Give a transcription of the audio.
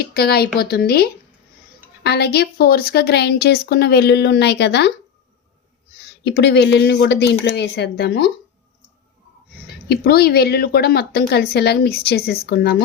చిక్కగా అయిపోతుంది. అలాగే ఫోర్స్గా గ్రైండ్ చేసుకున్న వెల్లుల్లి ఉన్నాయి కదా, ఇప్పుడు ఈ వెల్లుల్లిని కూడా దీంట్లో వేసేద్దాము. ఇప్పుడు ఈ వెల్లుల్లి కూడా మొత్తం కలిసేలాగా మిక్స్ చేసేసుకుందాము.